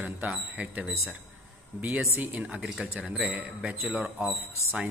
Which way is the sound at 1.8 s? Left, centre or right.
Right.